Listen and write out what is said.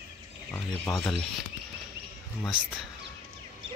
और ये बादल मस्त।